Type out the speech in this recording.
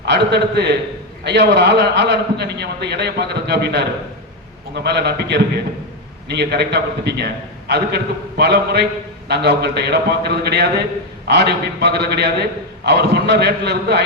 அடுத்தடுத்து ஐயா ஒரு ஆள் அனுப்புங்க, நீங்க வந்து எடையை பார்க்கறதுக்கு அப்படின்னாரு. உங்க மேல நம்பிக்கை இருக்கு, நீங்க கரெக்டா கொடுத்துட்டீங்க. அதுக்கடுத்து பல முறை நாங்க அவங்கள்ட்ட எடை பார்க்கறது கிடையாது, ஆடு எப்படின்னு பார்க்கறது கிடையாது. அவர் சொன்ன ரேட்ல இருந்து.